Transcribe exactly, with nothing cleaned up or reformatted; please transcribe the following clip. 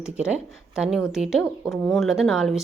ஊற்றிக்கிறேன். தண்ணி ஊற்றிட்டு ஒரு மூணுலேருந்து நாலு விசில்.